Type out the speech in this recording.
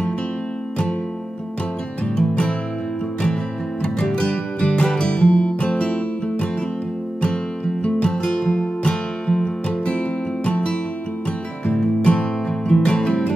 (no speech)